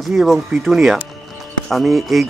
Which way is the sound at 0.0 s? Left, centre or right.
Centre.